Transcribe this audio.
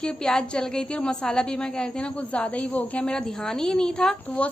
कि प्याज जल गई थी और मसाला भी मैं कह रही थी ना कुछ ज़्यादा ही वो हो गया, मेरा ध्यान ही नहीं था, तो वो।